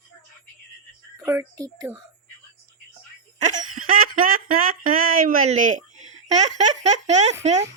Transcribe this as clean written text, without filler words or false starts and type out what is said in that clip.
42. Ay, mali.